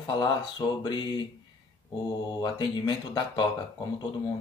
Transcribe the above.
Falar sobre o atendimento da toca, como todo mundo.